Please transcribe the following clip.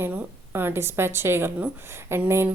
నేను డిస్పాచ్ చేయగలను. అండ్ నేను.